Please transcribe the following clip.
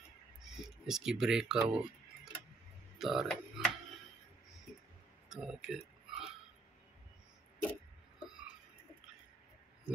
इसकी ब्रेक का वो तार है ताकि।